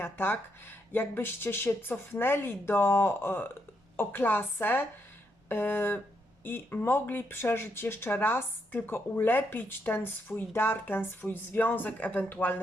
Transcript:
Tak? Jakbyście się cofnęli o klasę i mogli przeżyć jeszcze raz, tylko ulepić ten swój dar, ten swój związek, ewentualny.